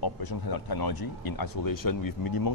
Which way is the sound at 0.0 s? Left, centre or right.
Left.